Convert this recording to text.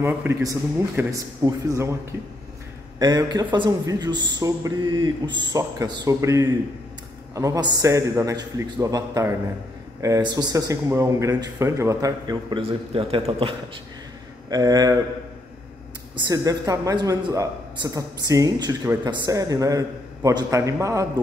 Maior preguiça do mundo, que é nesse puffzão aqui. Eu queria fazer um vídeo sobre o Sokka, sobre a nova série da Netflix do Avatar, né? Se você, assim como eu, é um grande fã de Avatar, eu, por exemplo, tenho até tatuagem, você deve estar mais ou menos... Você está ciente de que vai ter a série, né? Pode estar animado.